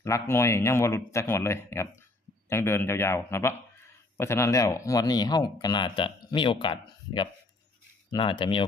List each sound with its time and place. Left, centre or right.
0.0 s speech: centre